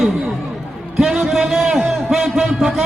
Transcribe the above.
ખેડૂતોને કોઈ પણ પ્રકાર.